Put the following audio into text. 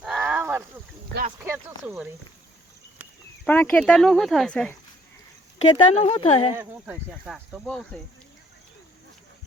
આ ઘાસ ખેંચું છું વળી. પણ આ ખેતરનું શું થશે? ખેતરનું શું થશે? શું થશે? ઘાસ તો બહુ છે.